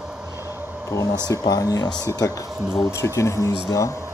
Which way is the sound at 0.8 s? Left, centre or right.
Left.